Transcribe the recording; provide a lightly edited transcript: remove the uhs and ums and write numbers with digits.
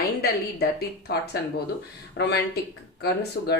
ಮೈಂಡಲ್ಲಿ dirty thoughts ಅನ್ಬೋದು, romantic ಕನಸುಗಳು.